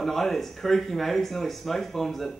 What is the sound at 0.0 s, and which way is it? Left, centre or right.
Speech, centre.